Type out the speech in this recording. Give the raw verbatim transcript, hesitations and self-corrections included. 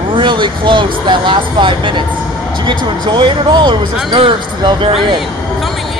Really close that last five minutes. Did you get to enjoy it at all, or was this I mean, nerves to the very I mean, end? Coming